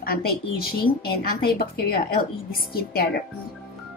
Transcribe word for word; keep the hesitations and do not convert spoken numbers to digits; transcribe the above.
Anti-Aging and Antibacterial L E D Skin Therapy.